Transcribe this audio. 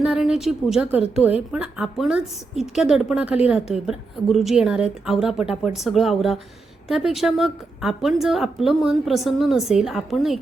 नारायणाची पूजा करतोय पण आपणच इतक्या दडपणाखाली राहतोय. गुरुजी येणार आहेत, आवरा पटापट, सगळं आवरा. त्यापेक्षा मग आपण जर आपलं मन प्रसन्न नसेल, आपण.